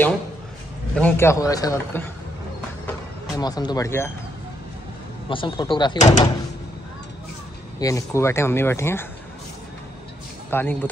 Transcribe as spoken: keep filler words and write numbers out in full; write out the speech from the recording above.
देखूँ क्या हो रहा है रोड पे। ये मौसम तो बढ़िया है, मौसम फोटोग्राफी वाला है। ये निक्कू बैठे, मम्मी बैठी हैं, पानी की बोतल।